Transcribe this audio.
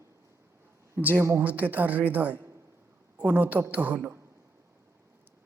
যে মুহূর্তে তার হৃদয় অনুতপ্ত হলো।